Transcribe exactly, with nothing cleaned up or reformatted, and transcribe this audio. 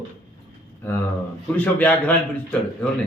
ఆ, పురుష వ్యాఘ్రాన్ని పిలుస్తాడు. ఎవరిని?